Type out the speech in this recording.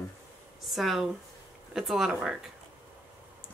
So it's a lot of work.